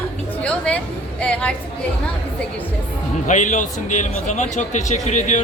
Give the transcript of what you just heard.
Bitiyor ve artık yayına biz de gireceğiz. Hayırlı olsun diyelim o zaman. Çok teşekkür ediyorum.